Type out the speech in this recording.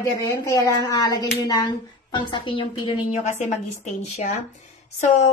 Pwede rin, kaya lang lagyan nyo ng pangsapin yung pillow ninyo kasi mag-stain siya. So,